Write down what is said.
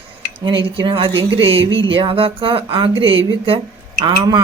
ഇങ്ങനെ ഇരിക്കണം. അധികം ഗ്രേവി ഇല്ല. അതൊക്കെ ആ ഗ്രേവിയൊക്കെ ആ.